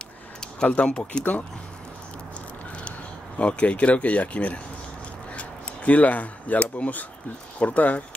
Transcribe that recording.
Falta un poquito. Ok, creo que ya aquí, miren. Aquí ya la podemos cortar.